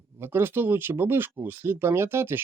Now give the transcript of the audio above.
Використовуючи бобишку, слід пам'ятати,